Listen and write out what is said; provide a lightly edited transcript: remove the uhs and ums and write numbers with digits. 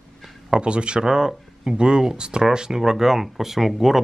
А позавчера был страшный ураган, по всему городу.